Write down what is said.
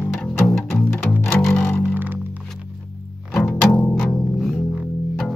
(no speech)